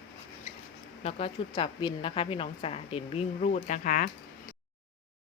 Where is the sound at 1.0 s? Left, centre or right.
Left.